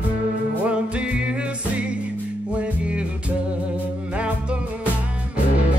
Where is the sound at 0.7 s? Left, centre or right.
Centre.